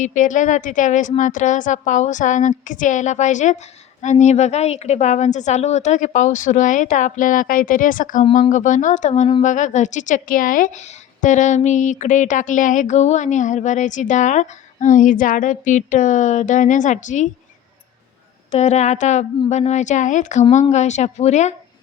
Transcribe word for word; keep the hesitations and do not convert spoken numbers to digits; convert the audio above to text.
पेरल्या जाते त्यावेळेस मात्र असा पाऊस हा नक्कीच यायला पाहिजेत. आणि बघा इकडे बाबांचं चालू होतं की पाऊस सुरू आहे तर आपल्याला काहीतरी असं खमंग बनवतं म्हणून बघा घरची चक्की आहे. तर मी इकडे टाकले आहे गहू आणि हरभऱ्याची डाळ, ही जाडं पीठ दळण्यासाठी. तर आता बनवायच्या आहेत खमंग अशा पुऱ्या.